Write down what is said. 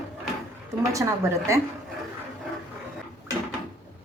ತುಂಬ ಚೆನ್ನಾಗಿ ಬರುತ್ತೆ.